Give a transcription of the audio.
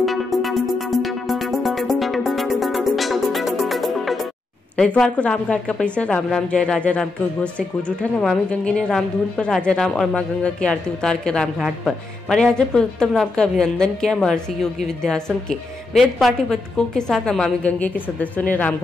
रविवार को रामघाट का परिसर राम राम जय राजा राम के उद्घोष से गूंज उठा। नमामि गंगे ने रामधुन पर राजा राम और मां गंगा की आरती उतार के रामघाट पर मर्यादा पुरुषोत्तम राम का अभिनंदन किया। महर्षि योगी विद्याश्रम के वेद पाठी बच्चों के साथ नमामि गंगे के सदस्यों ने रामघाट।